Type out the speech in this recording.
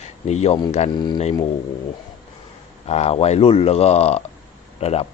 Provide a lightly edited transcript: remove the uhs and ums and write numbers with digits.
นิยมกันในหมู่ วัยรุ่นแล้วก็ ระดับ